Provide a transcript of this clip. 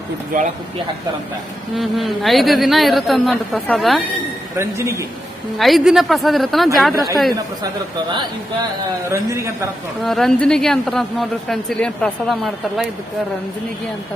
ಜೋಳ ಕುಟ್ಟಿ ಹಾಕ್ತಾರಂತ. ಹ್ಮ್ ಹ್ಮ್ 5 ದಿನ ಇರುತ್ತ ನೋಡ್ರಿ ಪ್ರಸಾದ. ರಂಜನಿಗೆ. 5 ದಿನ ಪ್ರಸಾದ ಇರುತ್ತನ ಜಾತ್ರೆ ಅಷ್ಟ? 5 ದಿನ ಪ್ರಸಾದ ಇರ್ತದ. ಇವಕ್ಕ ರಂಜನಿಗೆ ಅಂತಾರ ನೋಡ್ರಿ. ರಂಜನಿಗೆ ಅಂತಾರಂತ ನೋಡ್ರಿ ಫ್ರೆಂಡ್ಸ್. ಇಲ್ಲಿ ಏನ್ ಪ್ರಸಾದ ಮಾಡ್ತಾರಲ್ಲ, ಇದಕ್ಕ ರಂಜನಿಗೆ ಅಂತ.